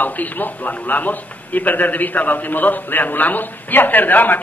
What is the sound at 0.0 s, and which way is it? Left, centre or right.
A man's voice, left.